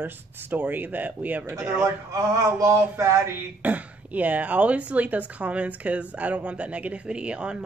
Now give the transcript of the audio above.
Story that we ever did. And they're like, ah, lol, fatty. Yeah, I always delete those comments because I don't want that negativity on